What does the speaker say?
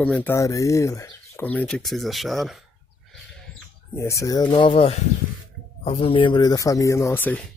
Comentário aí, comente o que vocês acharam. E essa aí é a nova membro aí da família nossa aí.